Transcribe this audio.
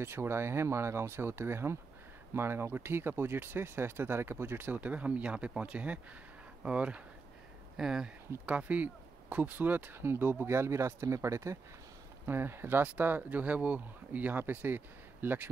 छोड़ आए हैं माणा गांव से होते हुए। हम माणा गांव के ठीक अपोजिट से, सहस्त्रधारा के अपोजिट से होते हुए हम यहाँ पे पहुँचे हैं। और काफ़ी खूबसूरत दो बुग्याल भी रास्ते में पड़े थे। रास्ता जो है वो यहाँ पे से लक्ष्मी।